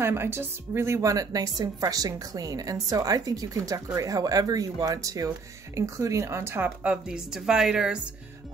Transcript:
I just really want it nice and fresh and clean. And so I think you can decorate however you want to, including on top of these dividers.